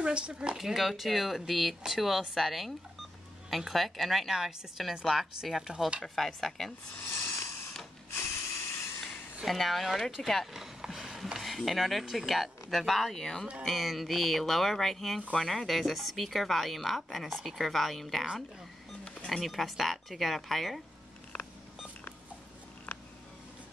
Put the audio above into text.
You can go to the tool setting and click, and right now our system is locked, so you have to hold for 5 seconds. And now in order to get the volume, in the lower right hand corner there's a speaker volume up and a speaker volume down, and you press that to get up higher.